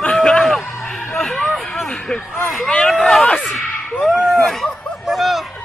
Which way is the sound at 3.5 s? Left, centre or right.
Centre.